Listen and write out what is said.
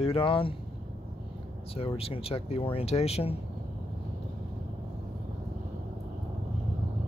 Boot on. So we're just going to check the orientation.